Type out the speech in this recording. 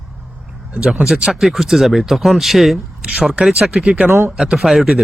যখন সে চাকরি খুঁজতে যাবে, তখন সে সরকারি চাকরিকে কেন এত প্রায়োরিটি দেবে?